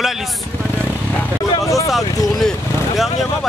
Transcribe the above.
Lisu. Bazosala tournée dernièrement.